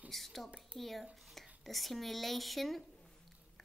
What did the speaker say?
You stop here the simulation.